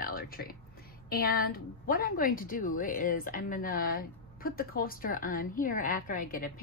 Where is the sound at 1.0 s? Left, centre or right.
Left.